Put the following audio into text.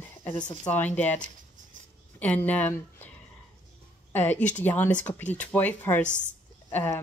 Aus daut sajen deit en 1. Johanes Kapitel 2, Varsch